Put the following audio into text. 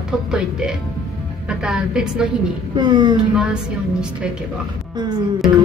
取っといて、また別の日に着回すようにしておけば。